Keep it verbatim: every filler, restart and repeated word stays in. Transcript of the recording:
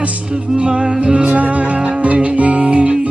Rest of my life.